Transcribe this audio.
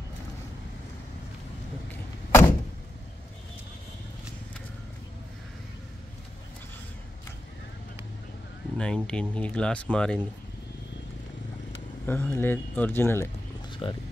Okay, 19. ఈ glass మారింది. లేదు, ఒరిజినలే, సారీ.